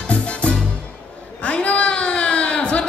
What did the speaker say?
Ahí nomás.